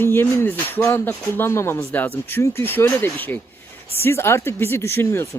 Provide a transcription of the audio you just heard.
Yemininizi şu anda kullanmamamız lazım. Çünkü şöyle de bir şey. Siz artık bizi düşünmüyorsunuz.